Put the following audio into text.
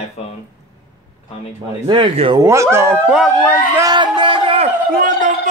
iPhone. Coming 20. Nigga, what the fuck was that, nigga? What the